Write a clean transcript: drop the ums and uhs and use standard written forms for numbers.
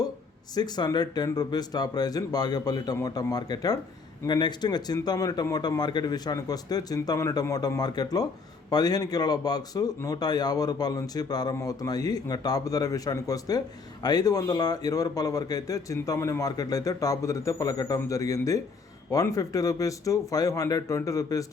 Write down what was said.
₹610 top price in Bagepalli tomato market. ఇంకా next ఇంకా Chintamani tomato market విషయానికి వస్తే, చింతామణి టమోటా మార్కెట్లో 15 కిలోల బాక్సు 150 రూపాయల నుంచి ప్రారంభమవుతున్నాయి. ఇంకా టాప్ ధర విషయానికి వస్తే 520 రూపాయల వరకు అయితే చింతామణి మార్కెట్లో అయితే టాప్ ధర అయితే పలకటం జరిగింది. ₹150 to ₹520.